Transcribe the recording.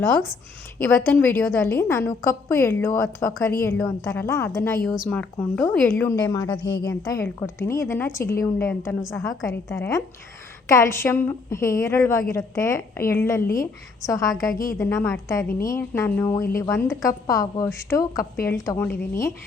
Vlogs. ಇವತ್ತಿನ ವಿಡಿಯೋದಲ್ಲಿ ನಾನು ಕಪ್ಪು ಎಳ್ಳು ಅಥವಾ ಕರಿ ಎಳ್ಳು ಅಂತಾರಲ್ಲ, ಅದನ್ನು ಯೂಸ್ ಮಾಡಿಕೊಂಡು ಎಳ್ಳುಂಡೆ ಮಾಡೋದು ಹೇಗೆ ಅಂತ ಹೇಳ್ಕೊಡ್ತೀನಿ. ಇದನ್ನು ಚಿಗ್ಲಿ ಉಂಡೆ ಅಂತಲೂ ಸಹ ಕರೀತಾರೆ. ಕ್ಯಾಲ್ಶಿಯಂ ಹೇರಳವಾಗಿರುತ್ತೆ ಎಳ್ಳಲ್ಲಿ. ಸೊ ಹಾಗಾಗಿ ಇದನ್ನು ಮಾಡ್ತಾಯಿದ್ದೀನಿ. ನಾನು ಇಲ್ಲಿ 1 ಕಪ್ ಆಗುವಷ್ಟು ಕಪ್ಪು ಎಳ್ಳು ತೊಗೊಂಡಿದ್ದೀನಿ.